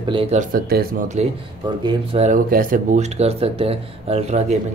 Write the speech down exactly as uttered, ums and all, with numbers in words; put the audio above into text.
Play कर सकते हैं स्मूथली और गेम्स वगैरह को कैसे बूस्ट कर सकते हैं अल्ट्रा गेमिंग।